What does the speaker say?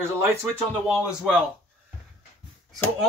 There's a light switch on the wall as well. So all